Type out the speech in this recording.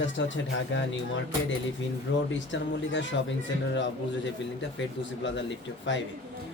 হচ্ছে Dhaka New Market, Elephant Road, Eastern Mallika shopping সেন্টারের অপোজিটে যে বিল্ডিংটা, ফেরদৌসি প্লাজা লিফটে 5-এ।